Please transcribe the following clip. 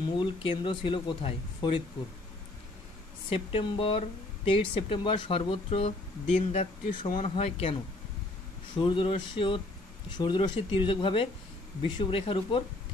মূল কেন্দ্র ছিল কোথায়? ফরিদপুর। 23 সেপ্টেম্বর সর্বত্র দিনরাত্রি সমান হয় কেন? সূর্যরশ্মি তির্যকভাবে বিষুবরেখার উপর।